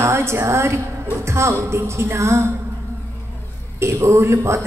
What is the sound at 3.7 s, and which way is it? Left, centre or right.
Speech, right.